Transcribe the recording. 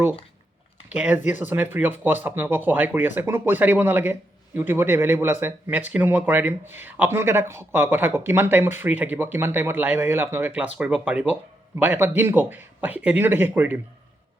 KSGS আছামে free of কষ্ট আপোনালোকক সহায় কৰি আছে, কোনো পইচা দিব নালাগে, ইউটিউবতে এভেইলেবল আছে। মেথছখিনিও মই কৰাই দিম। আপোনালোকে এটা কথা কওক, কিমান টাইমত ফ্ৰী থাকিব, কিমান টাইমত লাইভ আহিলে আপোনালোকে ক্লাছ কৰিব পাৰিব, বা এটা দিন কওক, বা এদিনতে শেষ কৰি দিম।